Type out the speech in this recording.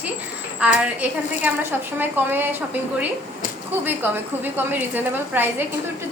আর এখান থেকে আমরা সবসময় কমে শপিং করি, খুবই কমে, খুবই কমে, রিজনেবল প্রাইসে। কিন্তু একটু।